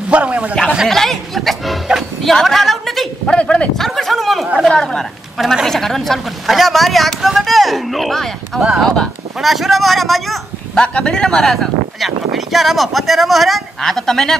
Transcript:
બરોબર એમ. અલા, એ not allowed નથી. પડમે પડમે. ચાલુ કર સાનું માનું. પડમે લાડ. અને મારા પૈસા કાઢવાનું ચાલુ કર. અલ્યા મારી આંખ તો બટે. બા આયા. આવો. બા, આવો બા. પણ આ શું રમો હરા માજુ? બા કબડ્ડી રમારા છે. અલ્યા કબડ્ડી ક્યાં રમો? પતે રમો હરા ને? હા તો તમે ને.